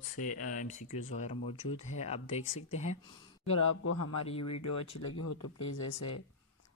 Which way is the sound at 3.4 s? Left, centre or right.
Left.